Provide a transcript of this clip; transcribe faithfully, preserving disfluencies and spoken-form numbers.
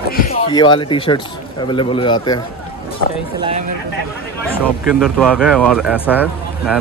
ये वाले T shirts available हो जाते हैं। शॉप के अंदर तो आ गए और ऐसा है, मैं।